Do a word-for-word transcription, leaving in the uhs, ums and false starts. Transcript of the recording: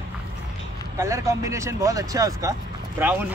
Colour combination बहुत अच्छा है उसका, ब्राउन।